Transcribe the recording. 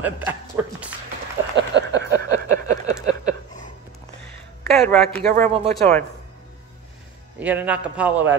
Went backwards. Go ahead, Rocky. Go around one more time. You're going to knock Apollo out.